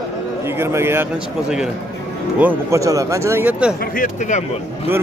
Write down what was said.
20 ga yaqin chiqib qolsa kerak. Bu buqachalar qanchadan ketdi? 47dan bo'ldi. 4.